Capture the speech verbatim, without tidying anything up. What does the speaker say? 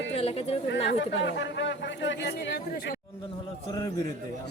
এলাকায় যেরকম না হইতে পারে। বন্ধন হলো চোরের বিরুদ্ধে।